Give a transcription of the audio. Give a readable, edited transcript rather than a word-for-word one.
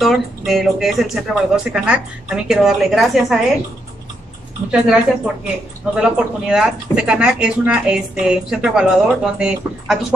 De lo que es el Centro Evaluador Cecanac. También quiero darle gracias a él. Muchas gracias porque nos da la oportunidad. Cecanac es un centro evaluador donde a tus